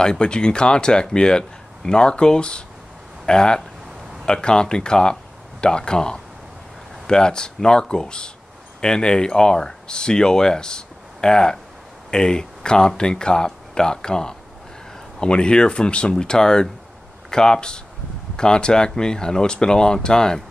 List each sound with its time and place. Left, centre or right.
0.0 s speech: centre